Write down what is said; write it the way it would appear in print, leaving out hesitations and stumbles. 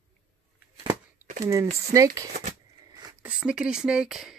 And then the snake, the snickety snake.